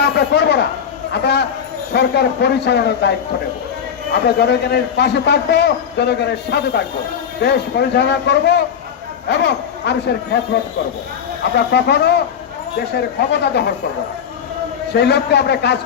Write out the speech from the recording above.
আমরা করব না। আমরা সরকার পরিচালনার দায়িত্ব নেব। আমরা জনগণের পাশে থাকবো, জনগণের সাথে থাকবো, দেশ পরিচালনা করব এবং মানুষের খেদমত করব। আমরা কখনো দেশের ক্ষমতা দখল করব না। সেই লক্ষ্যে আমরা কাজ।